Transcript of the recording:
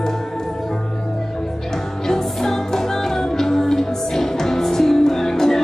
There's something on our minds, so close to.